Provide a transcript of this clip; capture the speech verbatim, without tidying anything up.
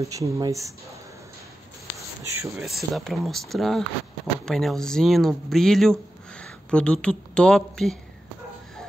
Mas deixa eu ver se dá pra mostrar. Ó, o painelzinho no brilho, produto top.